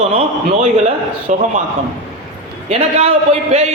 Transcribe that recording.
நோய்களை சுகமாக்கணும். எனக்காக போய் பேய்.